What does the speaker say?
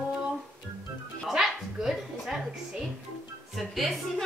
Is that good? Is that like safe? So this.